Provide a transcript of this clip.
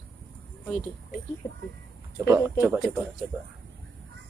Wih, iki gede. Coba, coba, coba, coba.